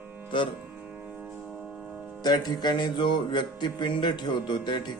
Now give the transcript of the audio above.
तर त्या ठिकाणी जो व्यक्ती पिंड ठेवतो त्या ठिकाणी.